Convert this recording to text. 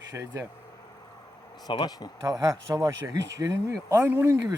Şeyde. Savaş mı? Savaşta hiç yenilmiyor. Aynı onun gibi.